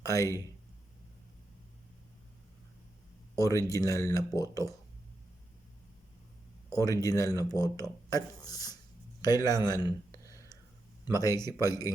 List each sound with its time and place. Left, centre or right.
0.0 s speech: centre
3.3 s speech: centre
6.7 s speech: centre
9.2 s a sound: centre
11.0 s speech: centre